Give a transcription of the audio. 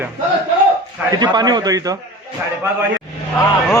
किती पाणी होतं इथं? 5:30 वाजे. हो.